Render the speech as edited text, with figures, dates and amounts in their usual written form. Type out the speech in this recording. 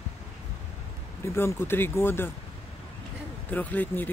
Ребенку 3 года, трехлетний.